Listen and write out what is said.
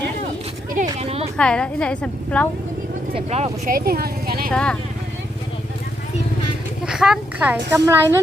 Muab khais ib daim 140,000. 140,000 los kuv saib tiag. Khab khais kam lais no.